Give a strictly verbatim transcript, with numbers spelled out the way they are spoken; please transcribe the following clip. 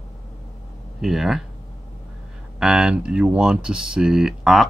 here, and you want to say